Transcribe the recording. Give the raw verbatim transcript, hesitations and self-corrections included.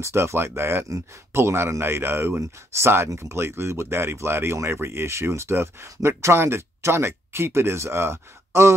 Stuff like that, and pulling out of NATO and siding completely with Daddy Vladdy on every issue and stuff. They're trying to trying to keep it as uh,